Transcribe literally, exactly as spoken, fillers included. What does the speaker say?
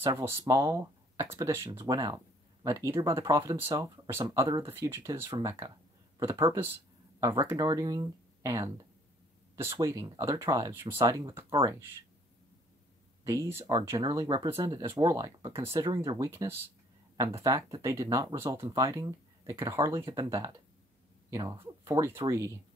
Several small expeditions went out, led either by the Prophet himself or some other of the fugitives from Mecca, for the purpose of reconnoitering and dissuading other tribes from siding with the Quraysh. These are generally represented as warlike, but considering their weakness and the fact that they did not result in fighting, they could hardly have been that. You know, forty-three.